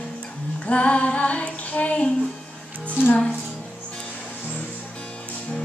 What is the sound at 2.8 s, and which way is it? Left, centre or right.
Music, left.